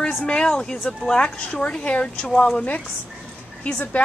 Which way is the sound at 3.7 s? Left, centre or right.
Left.